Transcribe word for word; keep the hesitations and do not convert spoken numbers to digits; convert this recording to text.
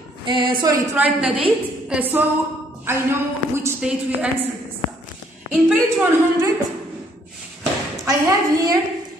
Uh, sorry, to write the date, uh, so I know which date we answered this. In page one hundred, I have here.